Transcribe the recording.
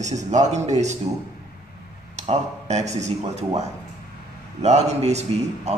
This is log in base 2 of x is equal to 1. Log in base b of